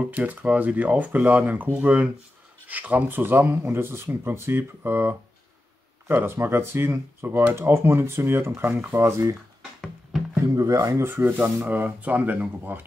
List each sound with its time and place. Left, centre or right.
0.1 s speech: right
8.9 s speech: right
10.8 s speech: right